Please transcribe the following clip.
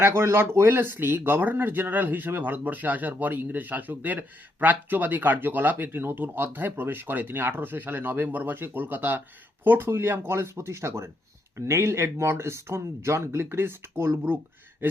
করে Lord Wellesley governor general হিসেবে ভারতবর্ষে আসার পর ইংরেজ শাসকদের প্রাচ্যবাদী কার্যকলাপ একটি নতুন অধ্যায়ে প্রবেশ করে। তিনি 1800 সালে নভেম্বর মাসে কলকাতা fort William college প্রতিষ্ঠা করেন। Neil Edmond Stone, John Gilchrist, Colebrooke.